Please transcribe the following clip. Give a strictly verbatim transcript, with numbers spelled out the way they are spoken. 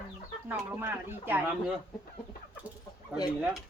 น้องลงมาแล้วดีใจ ทำเยอะพอดีแล้ว